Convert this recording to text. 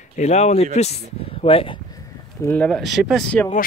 Et là, on est plus... Ouais. Là-bas, je sais pas si à un moment.